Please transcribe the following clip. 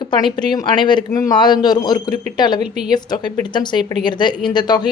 பணிபுரியும் அனைவருக்குமே மாதந்தோறும் ஒரு குறிப்பிட்ட அளவில் PF தொகை பிடித்தம் செய்யப்படுகிறது. இந்த தொகை.